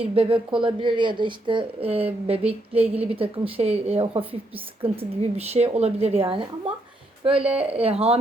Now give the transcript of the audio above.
Bebek olabilir ya da işte bebekle ilgili bir takım şey, hafif bir sıkıntı gibi bir şey olabilir yani. Ama böyle.